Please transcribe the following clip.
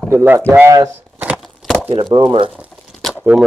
Good luck, guys. Get a boomer. Boomer.